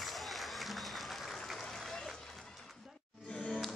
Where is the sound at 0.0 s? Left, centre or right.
Centre.